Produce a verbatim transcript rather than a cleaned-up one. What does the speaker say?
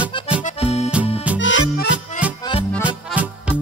(no speech)